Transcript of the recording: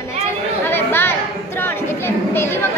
છે. હવે 12 3 એટલે પહેલી વખત.